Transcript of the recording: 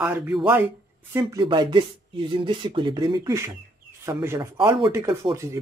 RBY simply by this, using this equilibrium equation. Summation of all vertical forces